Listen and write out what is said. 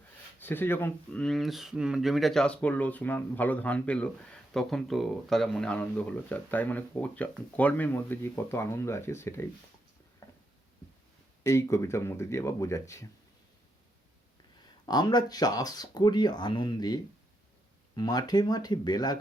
শেষে যখন জমিটা চাষ করলো, সোনা ভালো ধান পেলো, তখন তো তারা মনে আনন্দ হলো। তাই মানে কর্মের মধ্যে যে কত আনন্দ আছে সেটাই এই কবিতার মধ্যে দিয়ে আবার বোঝাচ্ছে। আমরা চাষ করি আনন্দে, মাঠে মাঠে বেলা।